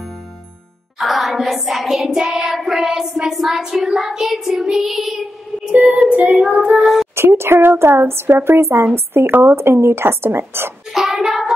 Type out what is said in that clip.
On the second day of Christmas, my true love gave to me two turtle doves. Two turtle doves represents the Old and New Testament. And a